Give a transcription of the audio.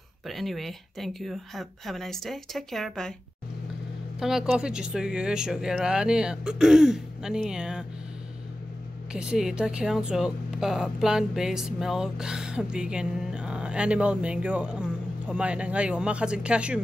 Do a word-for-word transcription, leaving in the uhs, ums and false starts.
But anyway, thank you. Have have a nice day. Take care. Bye. 다 coffee 지수 요 쇼게라 아니 아니 kesi ita khyang zo plant based milk, vegan, animal mango homa ina nga yo ma khajin cashew.